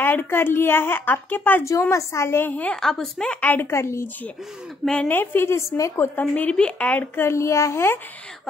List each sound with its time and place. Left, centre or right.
0.0 s speech: left
1.6 s a woman's voice: left
2.7 s a woman's voice: centre
3.3 s a woman's voice: left
3.7 s a woman's voice: left
4.9 s a woman's voice: left
5.9 s a woman's voice: left
6.5 s speech: centre
6.9 s speech: left
7.2 s a woman's voice: left